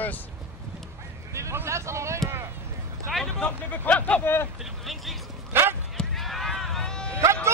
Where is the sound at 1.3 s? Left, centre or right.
Right.